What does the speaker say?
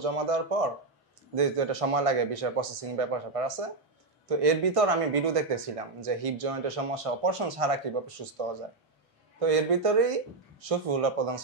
জমা দেওয়ার পর যেহেতু এটা সময় লাগে, বিষয় প্রসেসিং ব্যাপার স্যাপার আছে, তো এর ভিতর আমি ভিডিও দেখতেছিলাম যে হিপ জয়েন্টের সমস্যা অপারেশন ছাড়া কিভাবে সুস্থ হওয়া যায়। তো এর ভিতরেই শফিউল্লাহ প্রধান।